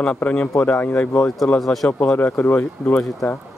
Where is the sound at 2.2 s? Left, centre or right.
Left.